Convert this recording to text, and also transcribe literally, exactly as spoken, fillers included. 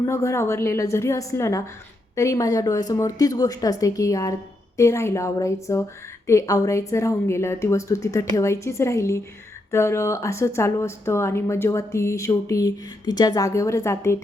घर आवरलेलं जरी असलं ना, तरी माझ्या डोळ्यासमोर तीच गोष्ट असते की यार, ते राहिलं आवरायचं, ते आवरायचं राहून गेलं, ती वस्तू तिथं ठेवायचीच राहिली. तर असं चालू असतं. आणि मग जेव्हा ती शेवटी तिच्या जागेवर जाते.